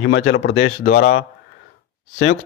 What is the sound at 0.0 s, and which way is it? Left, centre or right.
Speech, left.